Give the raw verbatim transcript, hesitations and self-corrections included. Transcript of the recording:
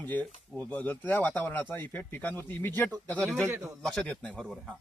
म्हणजे बदलत्या वातावरणाचा इफेक्ट पिकांवरती इमिजिएट त्याचा रिझल्ट लक्षात येत नाही, बरोबर आहे. हा.